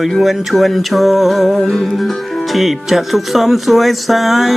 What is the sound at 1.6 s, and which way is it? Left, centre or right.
Music, centre.